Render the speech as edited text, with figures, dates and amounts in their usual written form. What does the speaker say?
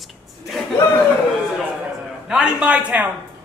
Not in my town.